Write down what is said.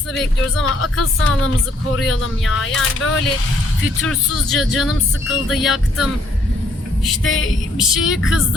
Bekliyoruz ama akıl sağlığımızı koruyalım ya. Yani böyle fütursuzca canım sıkıldı, yaktım. İşte bir şeye kızdım.